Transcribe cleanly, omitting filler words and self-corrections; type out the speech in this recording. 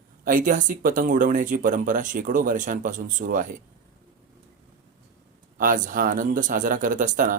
ऐतिहासिक पतंग उडवण्याची परंपरा शेकडो वर्षांपासून सुरू आहे. आज हा आनंद साजरा करत असताना.